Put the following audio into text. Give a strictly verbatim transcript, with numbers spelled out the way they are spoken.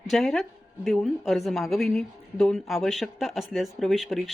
जाहिरात देऊन अर्ज मागविणे. दोन, आवश्यकता असल्यास प्रवेश परीक्षा.